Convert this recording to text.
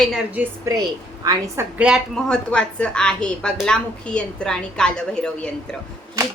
Energy spray आणि सगळ्यात महत्त्वाचं आहे बगलामुखी यंत्र आणि कालभैरव यंत्र. ही.